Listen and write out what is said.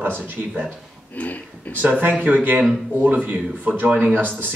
Us achieve that. So thank you again, all of you, for joining us this